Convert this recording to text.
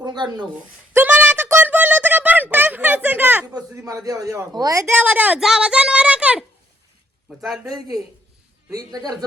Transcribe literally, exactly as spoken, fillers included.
करून काढू नको. तुम्हाला आता कोण बोललं होतं का भांडताय म्हणायचं का? बसू दे मला, देवा देवा. होय, देवा देवा, जावा जनावराकड. मग चाललोय की तू इथलं घरचं.